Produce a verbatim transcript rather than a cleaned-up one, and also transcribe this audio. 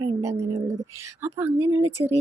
അങ്ങനെയുള്ളത്. അപ്പോൾ അങ്ങനെയുള്ള ചെറിയ.